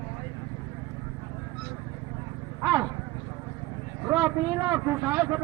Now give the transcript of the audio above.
อ้าว รอบนี้รอบสุดท้ายครับ